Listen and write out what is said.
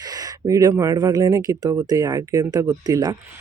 Video ಮಾಡುವಾಗಲೇ ಕಿತ್ತೋಗುತ್ತೆ, ಯಾಕೆ ಅಂತ ಗೊತ್ತಿಲ್ಲ.